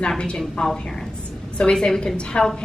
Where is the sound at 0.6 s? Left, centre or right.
Left.